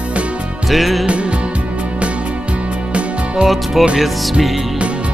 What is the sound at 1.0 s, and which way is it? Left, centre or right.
Music, right.